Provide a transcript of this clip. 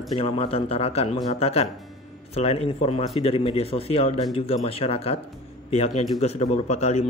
Penyelamatan Tarakan mengatakan, selain informasi dari media sosial dan juga masyarakat, pihaknya juga sudah beberapa kali.